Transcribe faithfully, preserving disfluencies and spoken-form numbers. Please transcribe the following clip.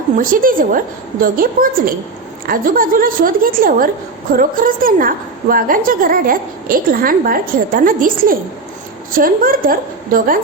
मशिदीजवळ दोघे पोचले. आजूबाजूला शोध घेतल्यावर खरोखरच त्यांना वाघांच्या गराड्यात एक लहान बाळ खेळताना दिसले. क्षणभर तर दोघांचे.